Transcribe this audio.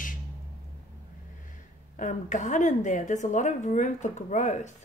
garden there. There's a lot of room for growth.